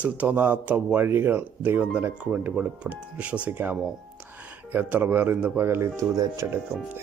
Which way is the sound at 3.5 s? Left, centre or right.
Right.